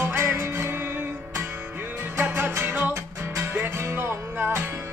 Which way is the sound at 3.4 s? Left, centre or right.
Right.